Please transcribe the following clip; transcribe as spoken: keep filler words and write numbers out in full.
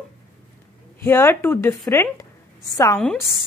Hear two different sounds.